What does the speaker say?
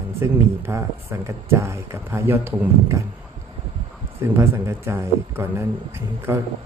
ซึ่งมีพระสังกัจจายกับพระยอดธงเหมือนกัน ซึ่งพระสังกัจจายก่อนนั้นก็